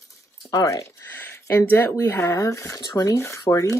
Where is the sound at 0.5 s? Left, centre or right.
Left.